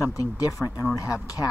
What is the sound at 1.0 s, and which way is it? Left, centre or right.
Speech, left.